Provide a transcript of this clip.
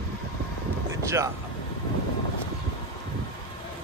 Good job.